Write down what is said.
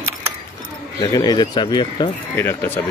দেখেন এই যে চাবি একটা, এটা একটা চাবি।